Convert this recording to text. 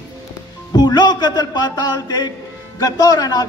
भूलोक अतल पाताल देख गतौर।